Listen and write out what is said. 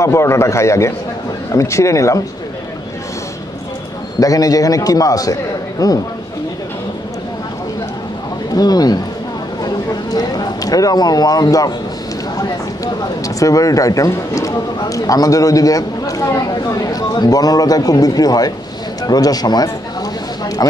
পরোটাটা খাই আগে, আমি ছিঁড়ে নিলাম। দেখেন এই যে এখানে কিমা আছে। হুম হুম এটা আমার one of the favourite item. আমাদের ওইদিকে বনলতায় খুব বিক্রি হয় রোজার সময়। আমি